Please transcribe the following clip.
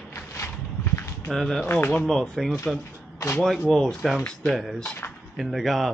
And oh, one more thing, we've got the white walls downstairs in the garden.